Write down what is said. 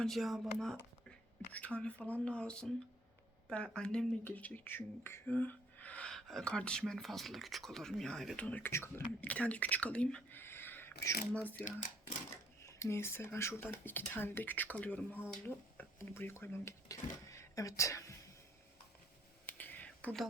Ya bana 3 tane falan lazım. Ben annemle gelecek çünkü. Kardeşim en fazla küçük alırım ya. Evet, ona küçük alırım. İki tane de küçük alayım. Bir şey olmaz ya. Neyse, ben şuradan iki tane de küçük alıyorum havlu. Bunu buraya koymam gerekiyor. Evet. Buradan.